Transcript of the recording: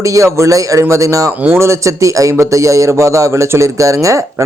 விலை அப்படின்னு பார்த்தீங்கன்னா 3,55,000 ரூபாய் தான் விலை சொல்லியிருக்காருங்க.